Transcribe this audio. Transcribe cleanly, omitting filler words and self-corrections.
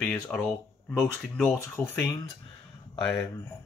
beers are all mostly nautical themed.